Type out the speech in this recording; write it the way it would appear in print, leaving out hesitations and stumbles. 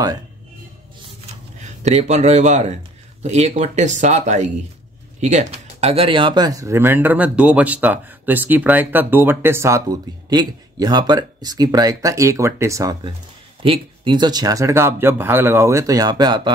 है, 53 रविवार है, तो 1/7 आएगी। ठीक है, अगर यहाँ पर रिमाइंडर में 2 बचता तो इसकी प्रायिकता 2/7 होती। ठीक, यहाँ पर इसकी प्रायिकता 1/7 है। ठीक, 366 का आप जब भाग लगाओगे तो यहाँ पे आता।